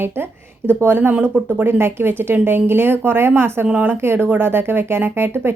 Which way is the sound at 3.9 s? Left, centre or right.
Right.